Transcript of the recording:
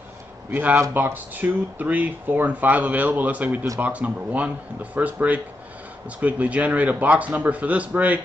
We have box 2, 3, 4, and 5 available. Looks like we did box number 1 in the first break. Let's quickly generate a box number for this break.